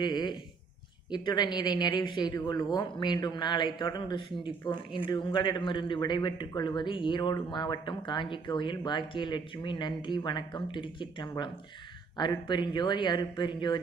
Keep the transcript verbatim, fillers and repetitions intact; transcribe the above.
இத்துடன் இதை நிறைவு செய்து கொள்வோம். மீண்டும் நாளை தொடர்ந்து சிந்திப்போம். இன்று உங்களிடமிருந்து விடைபெற்றுக் கொள்வது ஈரோடு மாவட்டம் காஞ்சி கோயில் பாக்கியலட்சுமி. நன்றி, வணக்கம். திருச்சிற்றம்பலம். அருட்பெருஞ்சோதி அருட்பெருஞ்சோதி.